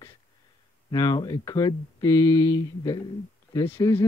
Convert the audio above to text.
Now, it could be that this is